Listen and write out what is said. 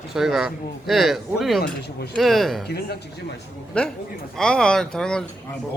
저희가 예, 우리는 드셔보시죠. 예. 기름장 찍지 마시고 네? 고기만. 아, 다른 건.